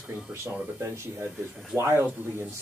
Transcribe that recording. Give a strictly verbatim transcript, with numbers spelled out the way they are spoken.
Screen persona, but then she had this wildly